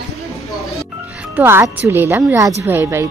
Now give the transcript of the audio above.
তো আজ চলে এলাম রাজভাইয়ের বাড়ি।